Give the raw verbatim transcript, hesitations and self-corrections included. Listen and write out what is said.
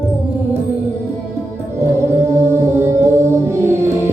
ফিরে।